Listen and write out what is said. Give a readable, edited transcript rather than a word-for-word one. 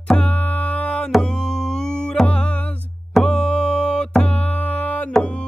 תנור אז, הו תנור.